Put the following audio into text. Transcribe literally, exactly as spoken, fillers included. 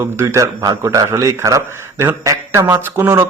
দুইটার ভাগ্যটা আসলেই খারাপ। দেখুন, একটা মাছ কোনো রকম।